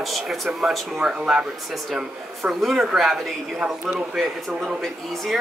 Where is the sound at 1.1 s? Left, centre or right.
Centre.